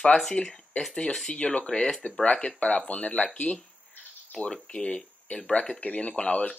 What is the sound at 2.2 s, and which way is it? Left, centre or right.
Speech, left.